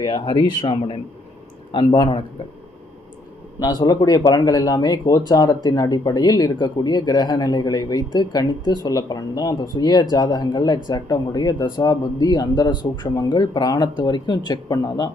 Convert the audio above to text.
ஹரீஷ் ராமனின் அன்பான வணக்கங்கள். நான் சொல்லக்கூடிய பலன்கள் எல்லாமே கோச்சாரத்தின் அடிப்படையில் இருக்கக்கூடிய கிரக நிலைகளை வைத்து கணித்து சொல்ல பலன் தான். அந்த சுய ஜாதகங்களில் எக்ஸாக்டாக உங்களுடைய தசா புத்தி அந்தர சூக்ஷமங்கள் பிராணத்து வரைக்கும் செக் பண்ணாதான்.